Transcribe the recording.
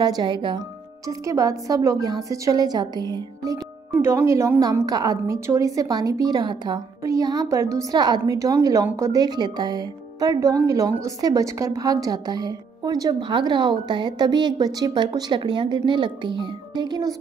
जाएगा। जिसके बाद सब लोग यहाँ से चले जाते हैं। लेकिन डोंग इलोंग नाम का आदमी चोरी से पानी पी रहा था और यहाँ पर दूसरा आदमी डोंग इलोंग को देख लेता है, पर डोंग इलोंग उससे बचकर भाग जाता है। और जब भाग रहा होता है तभी एक बच्चे पर कुछ लकड़ियाँ गिरने लगती हैं, लेकिन उस